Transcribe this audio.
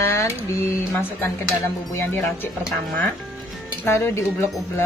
Dimasukkan ke dalam bumbu yang diracik pertama, lalu diublek-ublek.